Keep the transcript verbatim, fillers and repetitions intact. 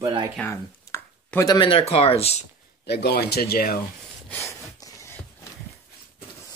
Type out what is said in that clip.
But I can. Put them in their cars. They're going to jail.